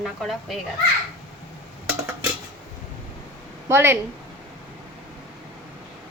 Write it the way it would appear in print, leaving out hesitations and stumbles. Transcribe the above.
রান্না করা হয়ে গেছে। বলেন।